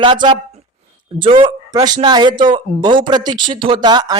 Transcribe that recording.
पुलाचा जो प्रश्न आहे तो बहुप्रतीक्षित होता.